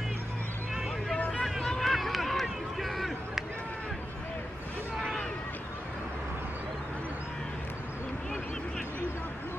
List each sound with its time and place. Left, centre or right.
1.1 s vehicle: left
1.6 s run: centre